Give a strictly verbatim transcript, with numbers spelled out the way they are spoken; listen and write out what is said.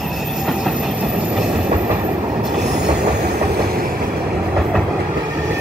(no speech)